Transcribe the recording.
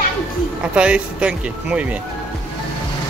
Hasta ese tanque, muy bien.